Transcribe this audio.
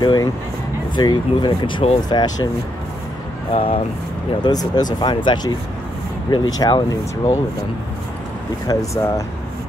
Doing, if they move in a controlled fashion, you know, those are fine. It's actually really challenging to roll with them because